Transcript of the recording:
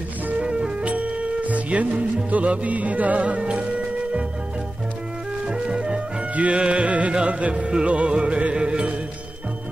Siento la vida llena de flores.